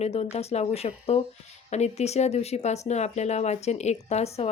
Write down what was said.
2 तास लागू शकतो आणि तिसऱ्या दिवशीपासनं आपल्याला वाचन 1 तास, सव्वा.